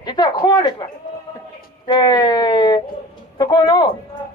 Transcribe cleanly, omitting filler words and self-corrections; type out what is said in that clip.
実はここまで来ます。で、そこの